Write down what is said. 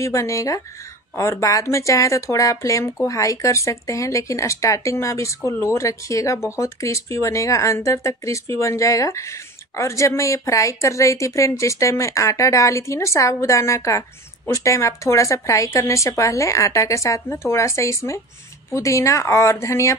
बनेगा। और बाद में चाहे तो थोड़ा फ्लेम को हाई कर सकते हैं, लेकिन स्टार्टिंग में आप इसको लो रखिएगा, बहुत क्रिस्पी बनेगा, अंदर तक क्रिस्पी बन जाएगा। और जब मैं ये फ्राई कर रही थी फ्रेंड, जिस टाइम मैं आटा डाली थी ना साबूदाना का, उस टाइम आप थोड़ा सा फ्राई करने से पहले आटा के साथ में थोड़ा सा इसमें पुदीना और धनिया।